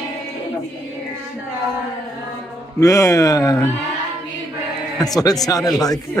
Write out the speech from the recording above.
Yeah. That's what it sounded like.